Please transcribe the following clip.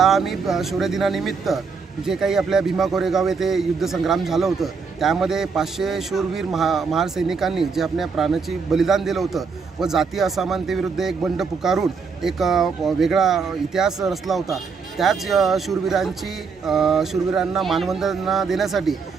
आम्ही शौर्यदिनानिमित्त जे काही आपल्या भीमा कोरेगाव येथे युद्धसंग्राम झालं होतं, त्यामध्ये 500 शूरवीर महार सैनिकांनी जे आपल्या प्राणाची बलिदान दिलं होतं व जाती असमानतेविरुद्ध एक बंड पुकारून एक वेगळा इतिहास रचला होता, त्याच शूरवीरांना मानवंदना देण्यासाठी.